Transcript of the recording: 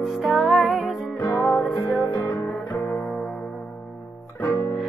Stars and all the silver moons.